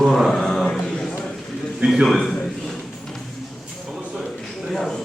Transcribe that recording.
Відхилити.